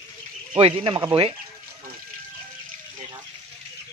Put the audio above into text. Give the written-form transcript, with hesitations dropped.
Uy, di na makabuhi. Hindi na.